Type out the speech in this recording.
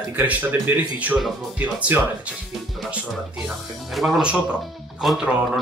Di crescita del birrificio e la motivazione che ci ha spinto verso la lattina. Rimangono solo pro, contro non.